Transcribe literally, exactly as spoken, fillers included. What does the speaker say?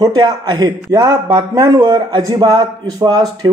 खोट्या आहेत. या बातम्यांवर अजिबात विश्वास ठेवू.